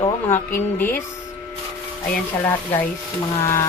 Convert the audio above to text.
Oh, mga candies. Ayan sa lahat guys, mga